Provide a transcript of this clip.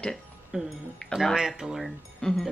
Now I have to learn.